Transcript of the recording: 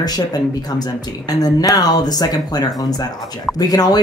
Ownership and becomes empty. And then now the second pointer owns that object. We can always